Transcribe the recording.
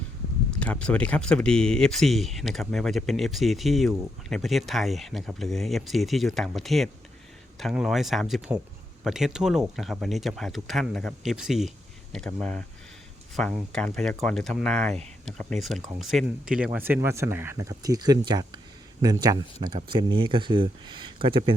ครับสวัสดีครับสวัสดี FC นะครับไม่ว่าจะเป็น FC ที่อยู่ในประเทศไทยนะครับหรือ FC ที่อยู่ต่างประเทศ ทั้ง 136 ประเทศทั่วโลกนะครับ วันนี้จะพาทุกท่านนะครับ FC นะครับมา ฟังการพยากรณ์หรือทำนายนะครับในส่วนของเส้นที่เรียกว่าเส้นวาสนานะครับที่ขึ้นจาก เนินจันทร์นะครับ เส้นนี้ก็คือ ก็จะเป็น